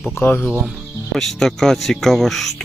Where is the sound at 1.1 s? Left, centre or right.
Centre.